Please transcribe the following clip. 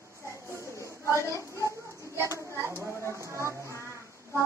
और ये चिड़िया।